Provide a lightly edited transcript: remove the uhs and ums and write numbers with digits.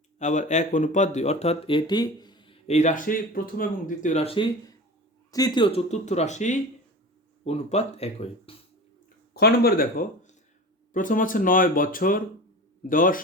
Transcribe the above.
আবার 1:2, অর্থাৎ এটি এই রাশি প্রথম এবং দ্বিতীয় রাশি, তৃতীয় চতুর্থ রাশি অনুপাত একই। খ নম্বরে দেখো, প্রথম হচ্ছে 9 বছর, 10।